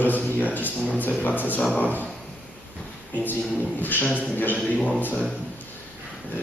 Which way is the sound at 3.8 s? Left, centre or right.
Left.